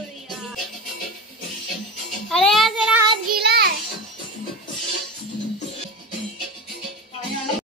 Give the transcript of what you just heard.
अरे यार तेरा हाथ गीला है।